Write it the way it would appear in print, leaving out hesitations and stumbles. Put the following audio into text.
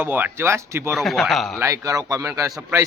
Robot જેવા સ્ટીપો robot. Like કરો, comment કરો, સબસ્ક્રાઇબ.